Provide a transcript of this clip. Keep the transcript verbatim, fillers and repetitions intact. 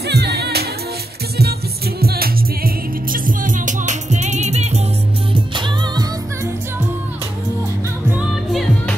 Cause nothing's too much, baby. Just what I want, baby. Close the door. I want you.